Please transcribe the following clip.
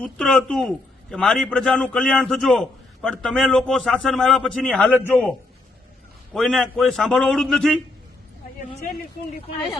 સૂત્ર હતું કે મારી પ્રજાનું કલ્યાણ થજો, પણ તમે લોકો શાસનમાં આવ્યા પછીની હાલત જોવો, કોઈને કોઈ સાંભળવા વાળું જ નથી. છેલ્લી કુંડી.